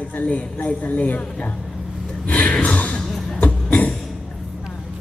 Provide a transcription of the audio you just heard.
สเลดไล่สเลด จ้ะ